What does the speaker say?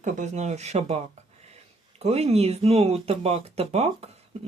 Бо знаю, шабак. Коли ні, знову табак, табак.